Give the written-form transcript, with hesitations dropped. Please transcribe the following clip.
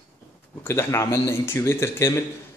وكده إحنا عملنا incubator كامل.